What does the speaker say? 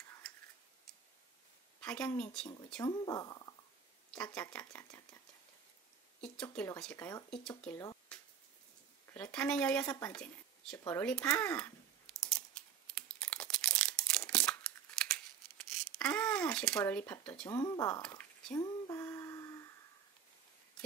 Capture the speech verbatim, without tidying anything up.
박영민 친구 중복. 짝짝짝짝짝짝짝. 이쪽 길로 가실까요? 이쪽 길로. 그렇다면 열여섯 번째는 슈퍼 롤리팝. 아, 슈퍼 롤리팝도 중복, 중복.